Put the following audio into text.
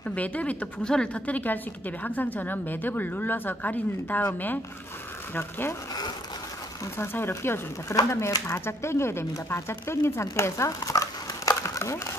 매듭이 또 풍선을 터뜨리게 할 수 있기 때문에 항상 저는 매듭을 눌러서 가린 다음에 이렇게 풍선 사이로 끼워줍니다. 그런 다음에 바짝 당겨야 됩니다. 바짝 당긴 상태에서 이렇게.